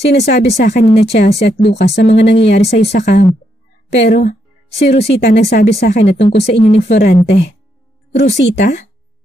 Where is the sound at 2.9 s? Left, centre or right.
Left.